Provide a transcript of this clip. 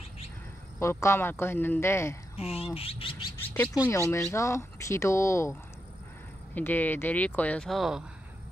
올까 말까 했는데 태풍이 오면서 비도 이제 내릴 거여서.